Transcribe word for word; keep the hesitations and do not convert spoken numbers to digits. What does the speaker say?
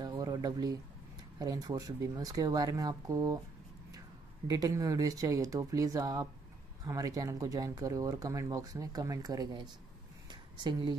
और डबली reinforced beam, उसके बारे में आपको डिटेल में वीडियोस चाहिए तो प्लीज़ आप हमारे चैनल को ज्वाइन करें और कमेंट बॉक्स में कमेंट करें गाइस। सिंगली।